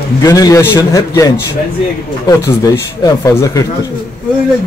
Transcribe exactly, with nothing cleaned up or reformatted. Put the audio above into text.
Gönül yaşın hep genç. otuz beş, en fazla kırktır. Öyle.